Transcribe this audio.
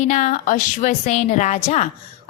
Ashvasen Raja.